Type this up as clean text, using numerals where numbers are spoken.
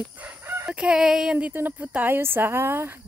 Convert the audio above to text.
Okay, andito na po tayo sa